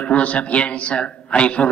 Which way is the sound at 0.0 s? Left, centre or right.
Left.